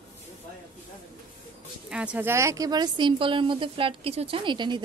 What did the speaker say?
আচ্ছা, যারা একেবারে সিম্পলের মধ্যে ফ্ল্যাট কিছু চান এটা নিতে।